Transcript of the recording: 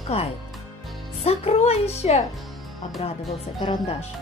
Сверкает. Сокровища! Обрадовался Карандаш.